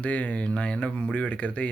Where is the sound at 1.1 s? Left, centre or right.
Left.